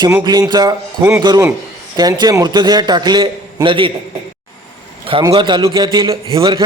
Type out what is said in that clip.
चिमुकलींचा खून करून त्यांचे मृतदेह टाकले नदीत. खामगाव तालुक्यातील हिवरखेड.